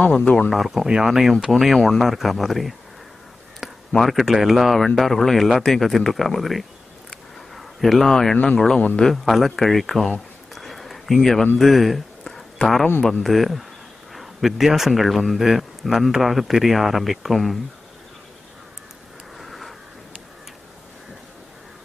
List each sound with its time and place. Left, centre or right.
0.0 s speech: centre
0.5 s a man's voice: centre
3.9 s a man's voice: centre
9.1 s a man's voice: centre
10.5 s a sound: centre
13.2 s a man's voice: centre
19.3 s a sound: centre